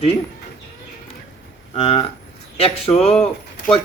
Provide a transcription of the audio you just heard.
100।